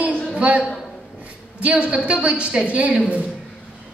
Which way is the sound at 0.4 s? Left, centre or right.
Right.